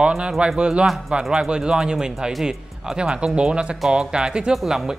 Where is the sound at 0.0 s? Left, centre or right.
Right.